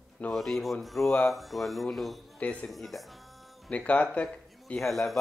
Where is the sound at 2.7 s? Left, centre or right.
Centre.